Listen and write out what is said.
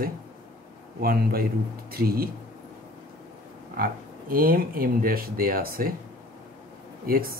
1/√3, আর M M dash দেয়া আছে x.